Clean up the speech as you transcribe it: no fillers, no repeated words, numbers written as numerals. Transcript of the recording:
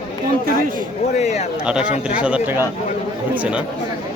29। 28-29 হাজার টাকা হচ্ছে না?